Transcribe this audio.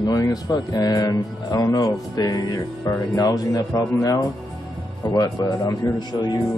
Annoying as fuck, and I don't know if they are acknowledging that problem now or what, but I'm here to show you.